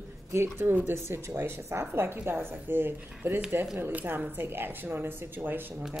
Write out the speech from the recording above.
get through this situation. So I feel like you guys are good, but it's definitely time to take action on this situation, okay?